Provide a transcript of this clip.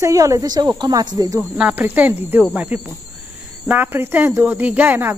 Say Yul Edochie go come out dey do na pretend e dey o, my people. Na pretend o. The guy na.